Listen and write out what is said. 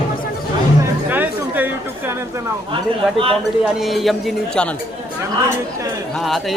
काय तुमच्या युट्यूब चॅनलचं नाव? मिलिंद घाटे कॉमेडी आणि MG news channel. MG news channel. हा, आता.